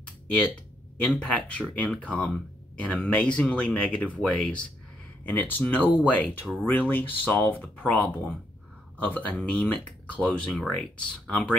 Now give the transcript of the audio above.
It impacts your income in amazingly negative ways, and it's no way to really solve the problem of anemic closing rates. I'm